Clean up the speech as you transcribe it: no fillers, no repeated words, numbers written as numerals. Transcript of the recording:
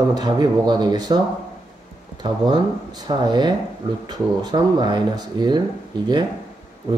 그러면 답이 뭐가 되겠어? 답은 4의 루트 3 마이너스 1. 이게.